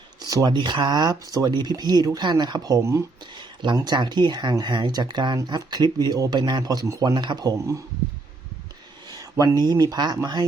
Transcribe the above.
สวัสดีครับ สวัสดีพี่ๆทุกท่านนะครับผม หลังจากที่ห่างหายจากการอัพคลิปวิดีโอไปนานพอสมควรนะครับผม วันนี้มีพระมาให้